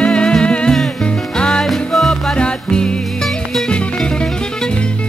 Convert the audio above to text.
Algo para ti.